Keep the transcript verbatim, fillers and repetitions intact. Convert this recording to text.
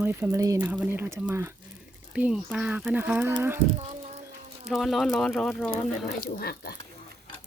แฟมิลี่นะคะ วันนี้เราจะมา ปิ้งปลากันนะคะ ร้อนร้อนร้อนร้อนร้อนนะคะ ไม่ชูหักอ่ะ